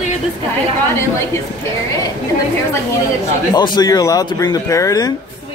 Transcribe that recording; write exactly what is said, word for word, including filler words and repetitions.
This guy brought in like his parrot, and the parrot was like eating a chicken. Oh, so you're allowed to bring the parrot in?